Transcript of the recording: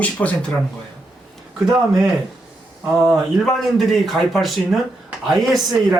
50%라는 거예요. 그 다음에 일반인들이 가입할 수 있는 ISA라는